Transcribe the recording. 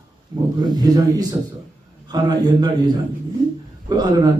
뭐 그런 회장이 있었어. 하나 옛날 회장이. 그 아들한.